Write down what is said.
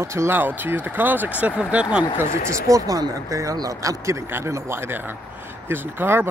Not allowed to use the cars except for that one because it's a sport one and they are allowed. I'm kidding, I don't know why they are using the car.